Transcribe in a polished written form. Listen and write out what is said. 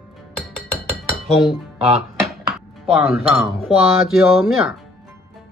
葱啊，放上花椒面。